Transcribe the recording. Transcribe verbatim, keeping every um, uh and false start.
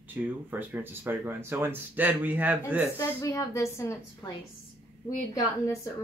Two, first appearance of Spider-Gwen. So instead we have this. Instead we have this in its place. We had gotten this at